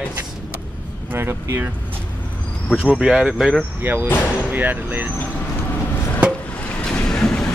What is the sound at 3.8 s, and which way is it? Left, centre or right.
Speech, right.